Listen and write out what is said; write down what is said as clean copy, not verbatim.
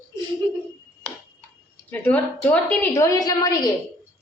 ઢોળતી નહીં, ઢોળી એટલે મરી ગઈ.